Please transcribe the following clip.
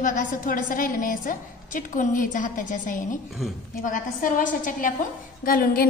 बघा असं थोडंसं राहिलं नाही, असं चिटकून घ्यायचं हाताच्या साहाय्याने. हे बघा आता सर्व अशा चकल्या आपण घालून घेणार.